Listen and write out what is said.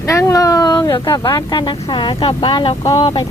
นั่งลง เดี๋ยวกลับบ้านกันนะคะ กลับบ้านแล้วก็ไป